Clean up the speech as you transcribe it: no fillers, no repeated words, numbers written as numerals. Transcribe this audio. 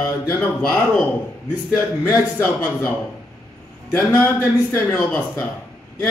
जेन्ना वारो नुस्त्याक मॅच जावपाक जावो तेन्ना तें नुस्तें मेळप आसता. हें.